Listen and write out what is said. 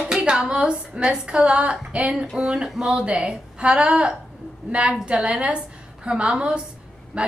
Pegamos mezcla en un molde. Para magdalenas, formamos.